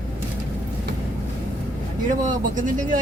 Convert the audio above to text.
വണ്ടിയുടെ വെക്കുന്നുണ്ടെങ്കിൽ.